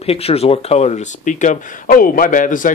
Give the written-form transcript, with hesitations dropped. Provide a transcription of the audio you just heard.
Pictures or color to speak of. Oh, my bad. This is